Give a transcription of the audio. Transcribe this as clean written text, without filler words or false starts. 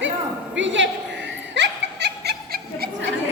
BJP.